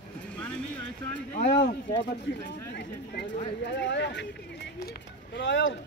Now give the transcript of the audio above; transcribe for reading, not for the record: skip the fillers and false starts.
आया बहुत अच्छी। आया आया, चलो आयो।